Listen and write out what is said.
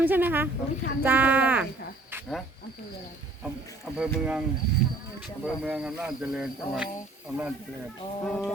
ใช่ไหมคะ จ้า นะ อำเภอเมือง อำเภอเมืองอำนาจเจริญจังหวัดอำนาจเจริญ อ๋อ